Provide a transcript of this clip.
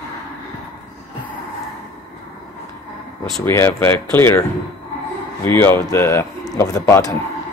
So we have a clear view of the button.